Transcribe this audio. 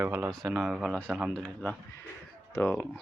ভালো আছেন, আমি ভালো আছি আলহামদুলিল্লাহ। তো।